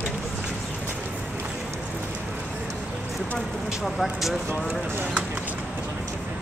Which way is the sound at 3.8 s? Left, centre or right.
Centre.